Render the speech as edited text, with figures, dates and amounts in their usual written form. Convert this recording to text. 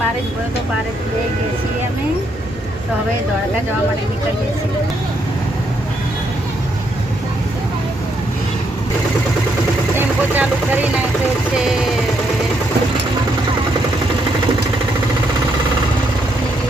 બારે જ ઉભો તો બારે તો બે ગયા છીએ અમે. તો હવે ધોળકા જવા માટે નીકળીએ છીએ. ટેમ્પો ચાલુ કરી નાખ્યો છે.